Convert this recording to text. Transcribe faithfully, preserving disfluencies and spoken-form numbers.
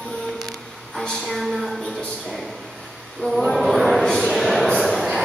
Hand, I shall not be disturbed. Lord, you are a shadow.